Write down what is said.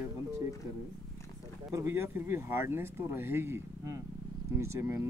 अपन check करें, पर भैया फिर भी हार्डनेस तो रहेगी नीचे में।